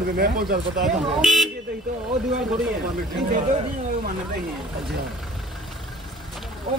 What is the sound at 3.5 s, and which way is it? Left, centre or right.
Speech, right.